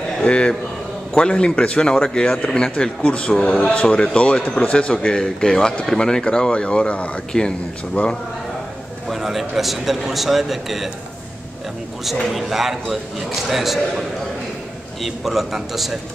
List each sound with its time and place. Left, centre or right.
0.2 s a man's voice: left
5.2 s speech: centre
7.3 s speech: left
7.9 s speech: left
9.1 s speech: centre
12.3 s speech: centre